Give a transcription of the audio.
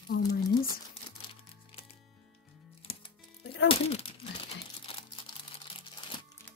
All mine is. We can open. Okay.